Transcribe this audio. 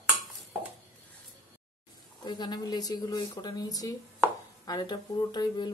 তো এখানে আমি লেচিগুলো এই করে নিয়েছি, আর এটা পুরোটাই বেল।